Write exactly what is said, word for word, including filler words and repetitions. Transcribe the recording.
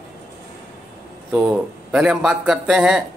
तो पहले हम बात करते हैं।